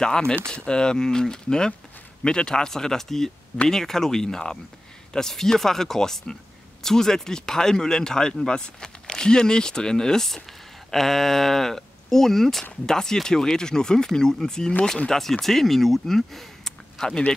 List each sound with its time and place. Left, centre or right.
0.0 s speech: centre